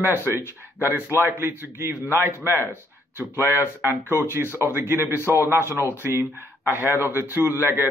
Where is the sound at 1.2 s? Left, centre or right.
Right.